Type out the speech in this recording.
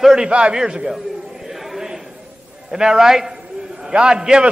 35 years ago. Isn't that right? God give us.